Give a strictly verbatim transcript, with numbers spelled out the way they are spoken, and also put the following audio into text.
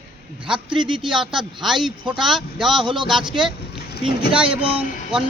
ভ্রাতৃদ্বিতীয়া অর্থাৎ ভাই ফোঁটা দেওয়া হলো গাছকে। পিঙ্কি রায় এবং অন্য।